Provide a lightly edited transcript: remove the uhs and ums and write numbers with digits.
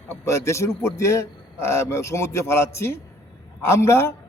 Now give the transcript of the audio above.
দেশের উপর দিয়ে সমুদ্রে ফালাচ্ছি। আমরা।